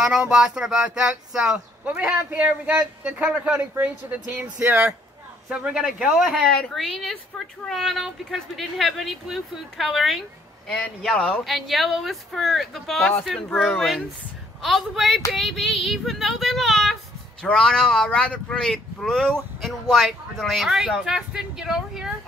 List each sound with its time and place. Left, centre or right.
0.0 s speech: centre
11.4 s speech: centre